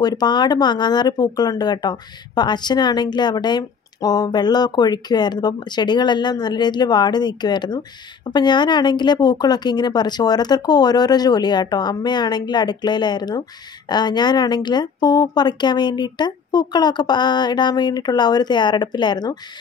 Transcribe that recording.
ഒരുപാട് മാങ്ങാനാറി പൂക്കളുണ്ട് കേട്ടോ. അപ്പോൾ അച്ഛനാണെങ്കിൽ അവിടെ വെള്ളമൊക്കെ ഒഴിക്കുമായിരുന്നു. അപ്പം ചെടികളെല്ലാം നല്ല രീതിയിൽ വാടി നിൽക്കുമായിരുന്നു. അപ്പം ഞാനാണെങ്കിൽ പൂക്കളൊക്കെ ഇങ്ങനെ പറിച്ച്, ഓരോരുത്തർക്കും ഓരോരോ ജോലിയാണ് കേട്ടോ. അമ്മയാണെങ്കിൽ അടുക്കളയിലായിരുന്നു. ഞാനാണെങ്കിൽ പൂ പറിക്കാൻ വേണ്ടിയിട്ട് പൂക്കളൊക്കെ ഇടാൻ വേണ്ടിയിട്ടുള്ള ആ ഒരു തയ്യാറെടുപ്പിലായിരുന്നു.